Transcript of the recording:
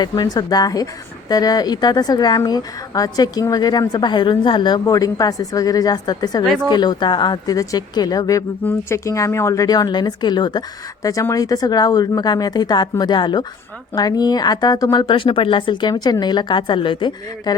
एक्साइटमेंटसुद्धा आहे. तर इथं आता सगळे आम्ही चेकिंग वगैरे आमचं बाहेरून झालं, बोर्डिंग पासेस वगैरे जे असतात ते सगळेच केलं होतं. तिथं चेक केलं, वेब चेकिंग आम्ही ऑलरेडी ऑनलाईनच केलं होतं. त्याच्यामुळे इथं सगळं आवरून मग आम्ही आता इथं आतमध्ये आलो. आणि आता तुम्हाला प्रश्न पडला असेल की आम्ही चेन्नईला का चाललो आहे ते, कारण.